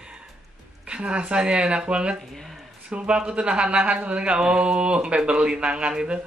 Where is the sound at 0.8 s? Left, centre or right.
Right.